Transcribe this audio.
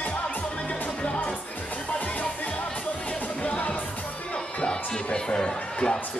Clarks me prefer. Clarks.